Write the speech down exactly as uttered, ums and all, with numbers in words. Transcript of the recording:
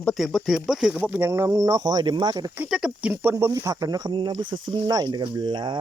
บ่ถือบ่ถือบ่ถือก็บ่เป็นหยังเนาะเนาะขอให้ได้มากกันคือจะกับกินปนบ่มีผักแล้วเนาะครับนะบ่ซึมในนะครับล่ะ